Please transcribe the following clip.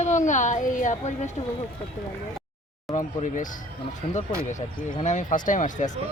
এবং এই পরিবেশটা উপভোগ করতে পারবে। মনোরম পরিবেশ, মানে সুন্দর পরিবেশ আর কি। এখানে আমি ফার্স্ট টাইম আসছি আজকে।